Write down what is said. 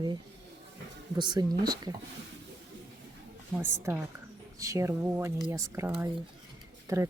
Босоніжки. Ось так. Червоні, яскраві.